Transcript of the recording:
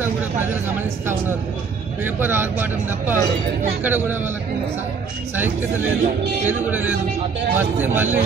కూడా ప్రజలు గమనిస్తూ ఉన్నారు. పేపర్ ఆర్భాటం తప్ప ఎక్కడ కూడా వాళ్ళకు సైక్యత లేదు, ఏది కూడా లేదు. వస్తే మళ్ళీ.